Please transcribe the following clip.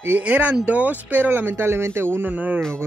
Eran dos, pero lamentablemente uno no lo logró.